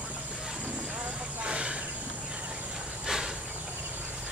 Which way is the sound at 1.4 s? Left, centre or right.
Right.